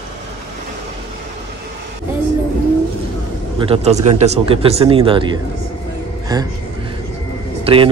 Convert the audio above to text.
बेटा 10 घंटे सो के फिर से नींद आ रही है, हैं? ट्रेन।